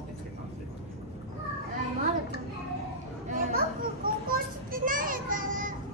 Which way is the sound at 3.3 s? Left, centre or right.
Right.